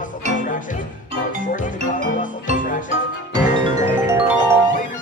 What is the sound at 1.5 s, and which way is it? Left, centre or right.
Music, left.